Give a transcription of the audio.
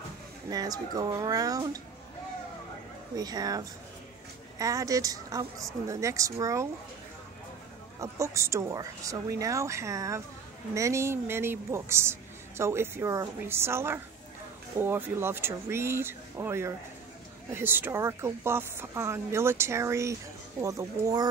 And as we go around, we have added out in the next row a bookstore. So we now have many, many books. So if you're a reseller, or if you love to read, or you're a historical buff on military or the war.